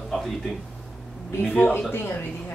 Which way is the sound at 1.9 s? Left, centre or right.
Left.